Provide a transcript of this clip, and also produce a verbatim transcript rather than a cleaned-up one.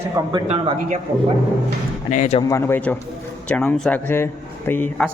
Complete ત્રણ વાગી ગયા પ્રોપર. અને જમવાનું ભાઈ જો ચણાનું શાક છે, પછી આ.